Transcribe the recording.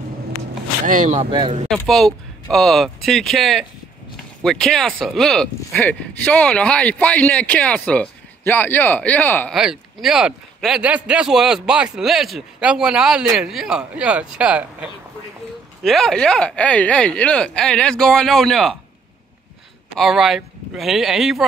Ain't my battery. Folk, T-Cat with cancer. Look, hey, showing her how he fighting that cancer. Yeah, hey, yeah. That's what us boxing legends. That's one of our legends. Yeah. Yeah. Hey, look, hey, that's going on now. All right, and he from.